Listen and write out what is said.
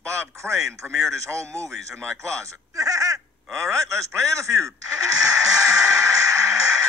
Bob Crane premiered his home movies in my closet. All right, let's play the feud.